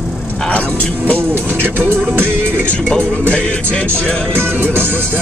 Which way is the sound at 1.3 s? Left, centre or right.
Right.